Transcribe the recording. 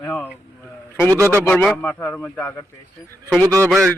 সমুদ্র দেববর্মা। মাথার মধ্যে আঘাত পেয়েছে। সমুদ্র দেববর্মা।